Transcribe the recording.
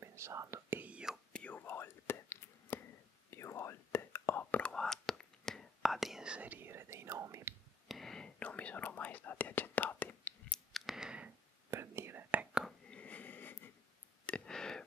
Pensando, e io più volte ho provato ad inserire dei nomi, non mi sono mai stati accettati. Per dire, ecco.